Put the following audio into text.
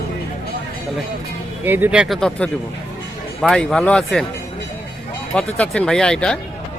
তাহলে এই দুটো একটা তথ্য দিব। ভাই ভালো আছেন? কত চাচ্ছেন ভাইয়া এটা?